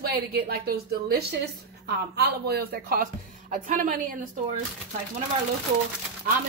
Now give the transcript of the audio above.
Way to get like those delicious olive oils that cost a ton of money in the stores. Like one of our local Amish